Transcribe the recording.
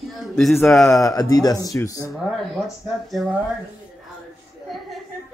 This is Adidas shoes. Gerard, what's that, Gerard?